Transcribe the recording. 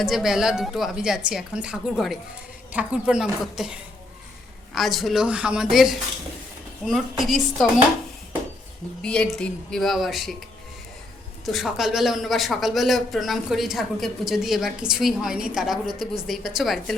যে বেলা 2টো, আমি যাচ্ছি এখন ঠাকুর ঘরে ঠাকুর প্রণাম করতে। আজ হলো আমাদের 29তম বিয়ের দিন, বিবাহবার্ষিক। তো সকালবেলা, অন্যবার সকালবেলা প্রণাম করি, ঠাকুরকে পুজো দিই, এবার কিছুই হয়নি, তাড়াহুড়োতে বুঝতেই পারছো বাড়িতে।